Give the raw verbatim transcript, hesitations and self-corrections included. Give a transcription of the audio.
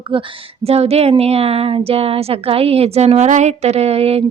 जाऊ दे. आणि ज्या अशा गाई हे जनावर आहेत तर.